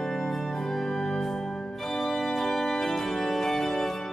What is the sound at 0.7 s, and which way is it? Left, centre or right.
Organ, left.